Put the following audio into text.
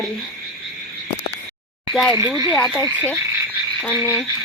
ચાય દૂધ આપે છે અને.